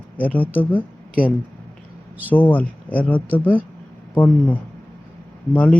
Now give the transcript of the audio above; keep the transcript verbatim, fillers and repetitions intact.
এর অর্থ হবে কেন। সোয়াল এর অর্থ হবে পণ্য। মালি।